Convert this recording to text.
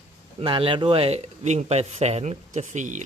นานแล้วด้วยวิ่งไปแสนจะสี่